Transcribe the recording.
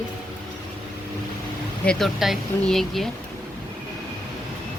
ভেতরটা একটু নিয়ে গিয়ে।